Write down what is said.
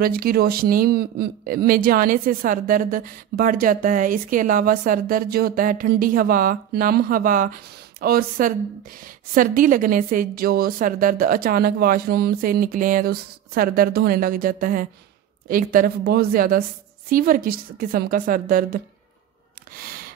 सूरज की रोशनी में जाने से सर दर्द बढ़ जाता है। इसके अलावा सर दर्द जो होता है, ठंडी हवा, नम हवा और सर्दी लगने से जो सर दर्द, अचानक वाशरूम से निकले हैं तो सर दर्द होने लग जाता है। एक तरफ बहुत ज़्यादा सीवर किस्म का सर दर्द।